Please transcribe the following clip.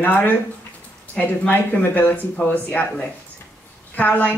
Head of Micromobility Policy at Lyft. Caroline